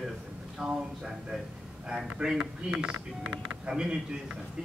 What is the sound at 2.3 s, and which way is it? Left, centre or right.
Speech, centre.